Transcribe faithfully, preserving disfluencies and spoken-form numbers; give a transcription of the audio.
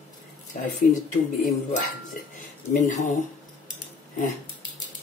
شايفين الثوم بيقيم الواحد من هون، ها.